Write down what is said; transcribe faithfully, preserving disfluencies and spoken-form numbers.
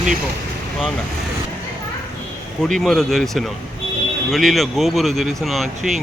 சந்திப்போம் வாங்க. கொடிமர தரிசனம், வெளியில் கோபுர தரிசனம் ஆச்சு.